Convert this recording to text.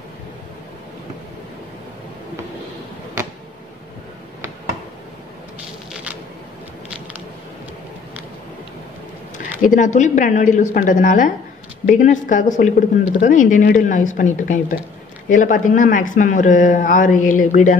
இது நான் tulip brand needle use பண்ணுறதுனால பிகினர்ஸ்க்காக சொல்லிக் கொடுக்கணுன்றதுக்காக இந்த நீடில் நான் யூஸ் பண்ணிகிட்ருக்கேன். இப்போ இதில் பார்த்தீங்கன்னா மேக்ஸிமம் ஒரு 6-7 பீடு.